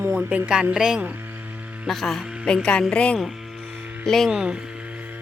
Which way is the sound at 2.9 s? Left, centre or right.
Centre.